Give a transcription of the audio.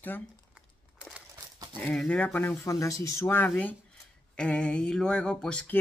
Le voy a poner un fondo así suave y luego pues quiero